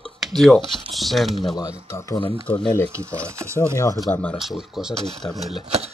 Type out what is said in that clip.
Joo, sen me laitetaan tuonne. Nyt on 4 kipaletta. Se on ihan hyvä määrä suihkua, se riittää meille.